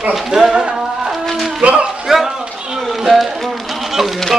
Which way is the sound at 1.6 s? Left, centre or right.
Right.